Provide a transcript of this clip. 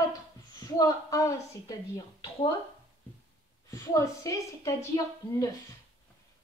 4 fois A, c'est-à-dire 3, fois C, c'est-à-dire 9.